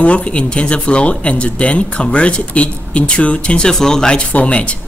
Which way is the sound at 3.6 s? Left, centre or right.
Centre.